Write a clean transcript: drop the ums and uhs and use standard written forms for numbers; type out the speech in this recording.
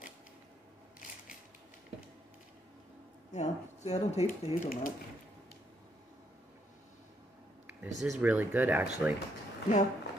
Yeah, see, I don't taste the hazelnut. This is really good, actually. Yeah.